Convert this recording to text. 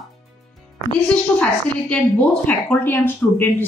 This is to facilitate both faculty and student.